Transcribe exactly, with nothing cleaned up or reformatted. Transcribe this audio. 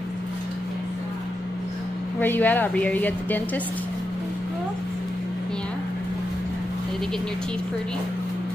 Where are you at, Aubrey? Are you at the dentist? Yeah. Are they getting your teeth pretty?